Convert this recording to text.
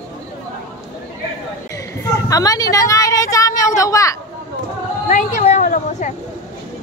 ꯑꯃꯅꯤꯅ ꯉꯥꯏꯔꯦ 100 ꯌꯧꯗꯧꯕ꯫ 90 ꯑꯣꯏꯍꯜꯂꯕꯣ ꯁꯦ?